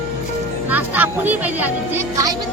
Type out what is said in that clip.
নাচটা এখনই বেরিয়ে আসবে, যে গাইবে।